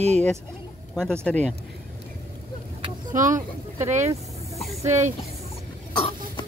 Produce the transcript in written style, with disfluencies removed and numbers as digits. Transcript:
¿Y eso? ¿Cuánto sería? Son 3, 6.